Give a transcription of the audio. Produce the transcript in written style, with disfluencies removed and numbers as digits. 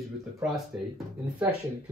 With the prostate, infection.